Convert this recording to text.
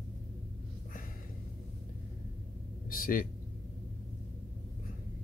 You see.